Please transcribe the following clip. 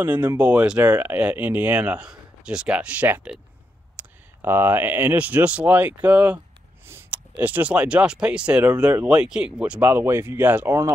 And them boys there at Indiana just got shafted. And it's just like Josh Pate said over there at the Late Kick, which, by the way, if you guys are not